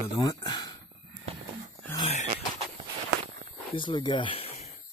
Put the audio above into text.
Doing? This little guy.